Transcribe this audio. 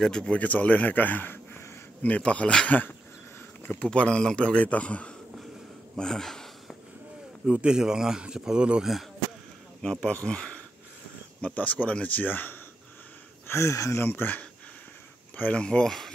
Ka tu pu ke chole na ka ni pa khala ka pu pa lang pe ga ta kha ma u te hi wanga ke phazo lo he na pa kho mata skora ne chia hai lam ka phai lang ho.